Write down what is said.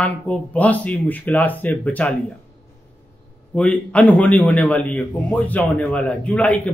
को बहुत सी मुश्किलात से बचा लिया। कोई अनहोनी होने वाली है, कोई मुआजिज़ा होने वाला है। जुलाई के।